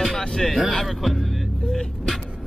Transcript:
My shit. I requested it.